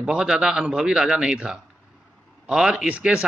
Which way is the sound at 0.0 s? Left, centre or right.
Centre.